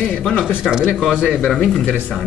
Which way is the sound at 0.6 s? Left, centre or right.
Centre.